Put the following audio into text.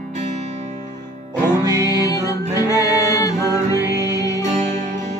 Only the memory.